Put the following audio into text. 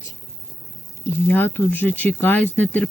І я тут вже чекаю з нетерпінням.